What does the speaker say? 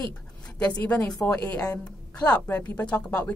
There's even a 4 a.m. club where people talk about